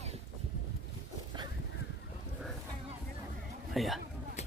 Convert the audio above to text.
Aya.